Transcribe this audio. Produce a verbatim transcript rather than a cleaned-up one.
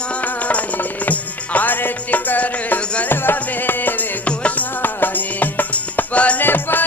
आरती कर गरबा देवे गोसाई। पल पल।